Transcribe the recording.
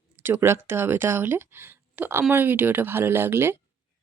চোখ রাখতে হবে তাহলে। তো আমার ভিডিওটা ভালো লাগলে।